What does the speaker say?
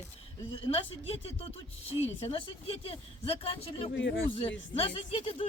Наши дети тут учились, наши дети заканчивали вузы, наши дети.